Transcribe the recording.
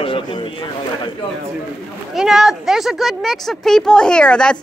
You know, there's a good mix of people here. That's